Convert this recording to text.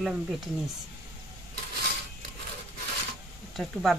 আমি বেটে নিয়েছি। এটা একটু।